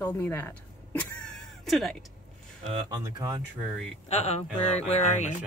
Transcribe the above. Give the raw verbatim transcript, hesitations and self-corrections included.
Told me that tonight. Uh, on the contrary. Uh-oh, where, where are you?